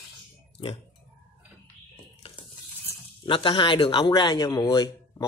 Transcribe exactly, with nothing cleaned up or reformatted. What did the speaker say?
Nha. Nó có hai đường ống ra nha mọi người.